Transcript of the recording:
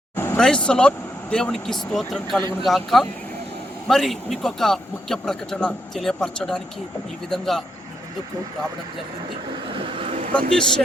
Praise the Lord. దేవునికి స్తోత్రం కలుగును గాక. మరి మీకు ఒక ముఖ్య ప్రకటన తెలియపరచడానికి ఈ విధంగా మీ ముందుకు రావడం జరిగింది. ప్రతి.